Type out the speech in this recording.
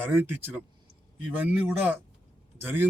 Current ఇచ్చినాం. ఇవన్నీ కూడా జరిగిన.